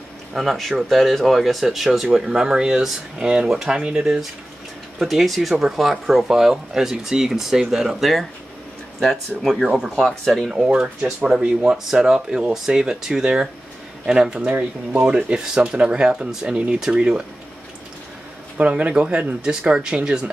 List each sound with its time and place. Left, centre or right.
0.3 s speech: centre
10.5 s speech: centre
14.5 s speech: right; by 17.2 s centre
18.6 s speech: right